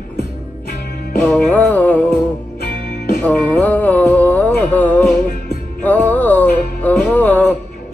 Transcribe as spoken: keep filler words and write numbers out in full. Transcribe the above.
Oh, oh, oh, oh, oh, oh, oh.